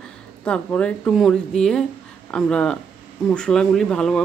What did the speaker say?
তারপরে একটু মরিচ দিয়ে আমরা মশলাগুলি ভালোভাবে।